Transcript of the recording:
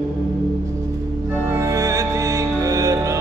Et in terra.